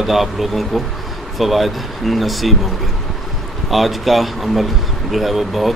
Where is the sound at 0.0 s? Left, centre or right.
Centre.